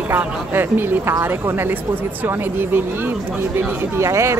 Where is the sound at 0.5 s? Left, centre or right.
Right.